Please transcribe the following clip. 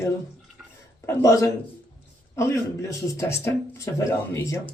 Ben bazen alıyorum biliyorsunuz tersten. Bu sefer almayacağım.